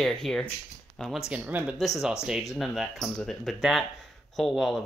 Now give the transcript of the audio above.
Here. Once again, remember, this is all staged. None of that comes with it, but that whole wall over